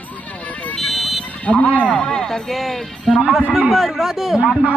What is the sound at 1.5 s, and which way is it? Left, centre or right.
Speech, left.